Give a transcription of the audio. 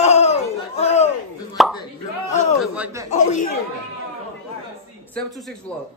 Oh, oh. Just like that. Just like that. Oh yeah. 726 vlog.